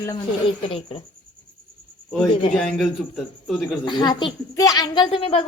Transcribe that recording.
हे इकडे इकडे. होय, तुझे अँगल चुकतात, तो तिकडचा. हा, ते अँगल तुम्ही बघू.